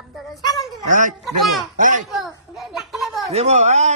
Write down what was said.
এই, রিমো, এই। রিমো, এই।